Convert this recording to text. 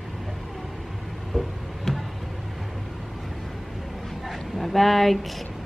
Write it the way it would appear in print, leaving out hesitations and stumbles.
My bag.